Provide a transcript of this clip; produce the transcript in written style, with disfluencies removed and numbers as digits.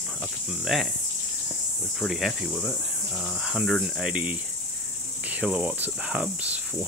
Other than that, we're pretty happy with it. 180 kilowatts at the hubs,